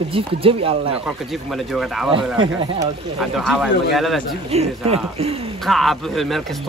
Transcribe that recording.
Jiifka jabi Allah. Qolka jiifka ma la jooga dacwada. Hadda waxaa waaye magaalada jiif jiifaysa, qaaca buxuu meel kasta.